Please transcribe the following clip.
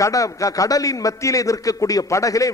கடலின் மத்தியிலே நிற்கக்கூடிய படகிலே.